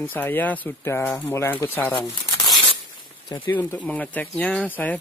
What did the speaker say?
Saya sudah mulai angkut sarang. Jadi untuk mengeceknya saya